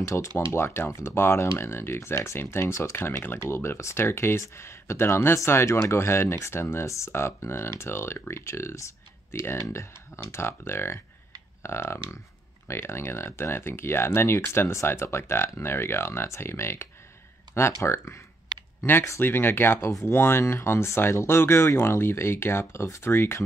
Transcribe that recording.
Until it's one block down from the bottom, and then do the exact same thing. So it's kind of making like a little bit of a staircase. But then on this side, you want to go ahead and extend this up, and then until it reaches the end on top of there. Wait, I think, then I think, yeah, and then you extend the sides up like that, and there we go, and that's how you make that part. Next, leaving a gap of 1 on the side of the logo, you want to leave a gap of 3 coming